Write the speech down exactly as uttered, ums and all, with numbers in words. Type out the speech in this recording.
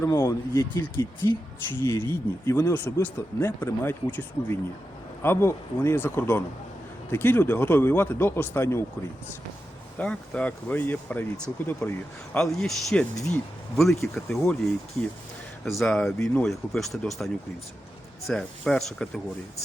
Перемовин є тільки ті, чиї рідні, і вони особисто не приймають участь у війні, або вони є за кордоном. Такі люди готові воювати до останнього українця. Так, так, ви є праві, цілком праві. Але є ще дві великі категорії, які за війну, як ви пишете, до останнього українця. Це перша категорія.